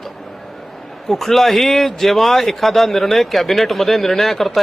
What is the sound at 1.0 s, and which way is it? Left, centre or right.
Speech, centre.